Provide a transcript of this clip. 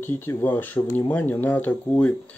Обратите ваше внимание на такой